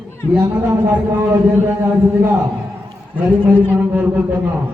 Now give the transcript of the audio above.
ఈ అన్నదాన కార్యక్రమంలో చేర్చాల్సిందిగా మరీ మరీ మనం కోరుకుంటున్నాం.